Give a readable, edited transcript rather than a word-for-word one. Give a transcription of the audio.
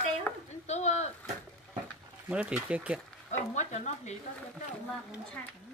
Muab lub ris cia kiag.